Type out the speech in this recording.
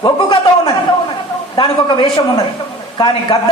ఒగ్గు కథ ఉన్నది, దానికి ఒక వేషం ఉన్నది. కానీ గద్ద.